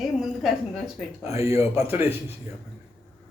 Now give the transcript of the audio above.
ముందు కాసిన కోసి పెట్టుకో. అయ్యో, పచ్చడి వేసేసి. చెప్పండి.